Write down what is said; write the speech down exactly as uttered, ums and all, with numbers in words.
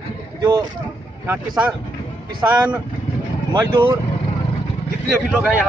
जो यहाँ किसान किसान मजदूर जितने भी लोग हैं यहाँ।